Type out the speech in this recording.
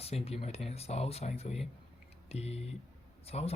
အဆင်ပြေမယ်ထင်တယ်စာအုပ်ဆိုင်ဆိုရင်ဒီစာအုပ်